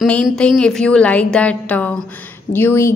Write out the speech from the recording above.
Main thing, if you like that dewy